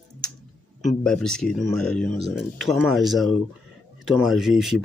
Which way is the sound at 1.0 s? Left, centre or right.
Centre.